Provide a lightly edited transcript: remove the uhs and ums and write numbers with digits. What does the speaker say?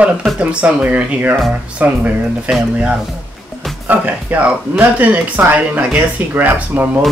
I'm gonna put them somewhere in here or somewhere in the family. I don't know. Okay, y'all, nothing exciting. I guess he grabbed some more.